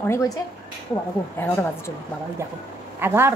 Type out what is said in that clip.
অনেক হয়েছে। ও বাবা গো, 11টা বাজে, চলো বাবা, ওই দেখো 11।